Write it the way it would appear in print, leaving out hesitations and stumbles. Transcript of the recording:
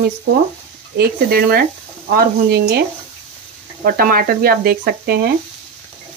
इसको 1 से 1.5 मिनट और भूनेंगे। और टमाटर भी आप देख सकते हैं।